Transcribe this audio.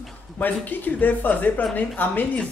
Mas o que que ele deve fazer para amenizar?